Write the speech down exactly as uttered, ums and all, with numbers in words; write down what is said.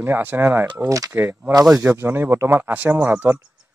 আছেনে নাই। অ'কে, মোৰ আগৰ জি এফজনী বৰ্তমান আছে মোৰ হাতত।